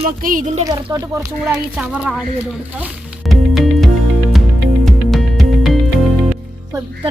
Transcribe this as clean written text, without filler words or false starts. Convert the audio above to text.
നമുക്ക് ഇതിന്റെ പുറത്തോട്ട് കുറച്ചും കൂടെ ഈ ചവർ ആഡ് ചെയ്ത് കൊടുക്കാം. അപ്പോൾ ഇത്ര.